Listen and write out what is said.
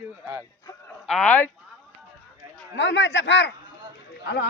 હાલ. આજ. મોહમ્મદ જફર. હાલો.